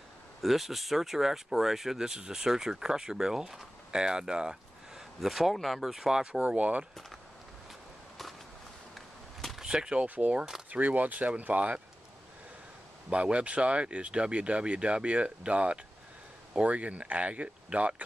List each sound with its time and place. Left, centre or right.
0.4 s speech: centre
6.5 s speech: right
8.9 s a sound: centre
9.6 s speech: centre
10.0 s speech: right
13.1 s speech: right